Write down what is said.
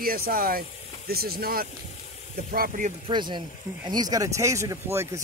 CSI. This is not the property of the prison, and he's got a taser deployed because.